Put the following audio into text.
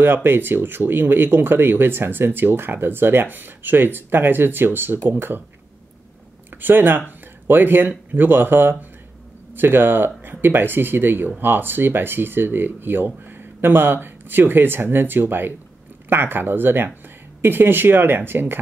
要被9除，因为1公克的油会产生9卡的热量，所以大概是90公克。所以呢，我一天如果喝这个100 cc 的油哈，吃100 cc 的油，那么就可以产生900大卡的热量。一天需要2000卡。